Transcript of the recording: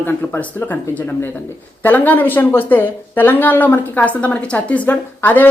గంటల పరిస్థితులు కనిపించడం లేదండి. తెలంగాణ విషయానికి వస్తే తెలంగాణలో మనకి కాస్తంత మనకి ఛత్తీస్గఢ్, అదే.